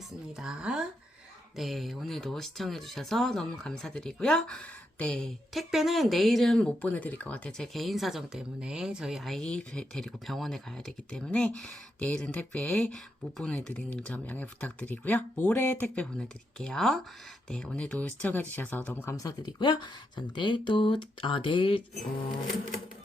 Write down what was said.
습니다. 네, 오늘도 시청해주셔서 너무 감사드리고요. 네, 택배는 내일은 못 보내드릴 것 같아요. 제 개인 사정 때문에 저희 아이 데리고 병원에 가야 되기 때문에 내일은 택배 못 보내드리는 점 양해 부탁드리고요. 모레 택배 보내드릴게요. 네, 오늘도 시청해주셔서 너무 감사드리고요. 저는 내일 또, 내일,